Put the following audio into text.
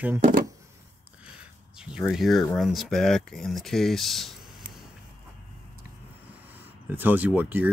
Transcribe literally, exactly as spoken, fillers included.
This is right here. It runs back in the case. It tells you what gear.